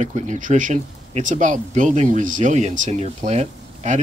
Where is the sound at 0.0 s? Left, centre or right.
Right.